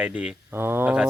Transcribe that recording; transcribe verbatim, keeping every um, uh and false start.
ดี อ๋อ แล้วก็